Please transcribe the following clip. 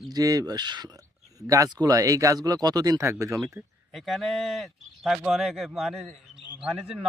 যে গাছগুলা, এই গাছগুলো কতদিন থাকবে জমিতে? এখানে থাকবে অনেক, মানে পানি যদি।